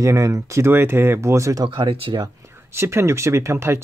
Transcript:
에게는 기도에 대해 무엇을 더 가르치랴. 시편 62편 8.